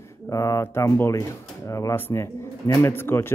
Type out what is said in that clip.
Tam boli vlastne Nemecko,